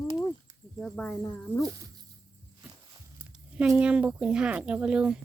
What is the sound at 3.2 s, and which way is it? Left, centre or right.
Speech, centre.